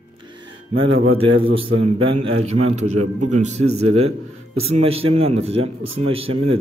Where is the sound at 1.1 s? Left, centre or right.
Right.